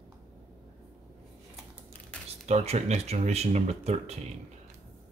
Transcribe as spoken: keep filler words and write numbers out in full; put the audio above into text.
Star Trek Next Generation number thirteen.